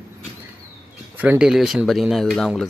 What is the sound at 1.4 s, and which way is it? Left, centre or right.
Speech, centre.